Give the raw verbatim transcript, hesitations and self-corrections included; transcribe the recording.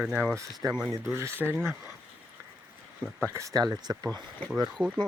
Коренева система не дуже сильна. Вона так стелиться по поверху. Ну,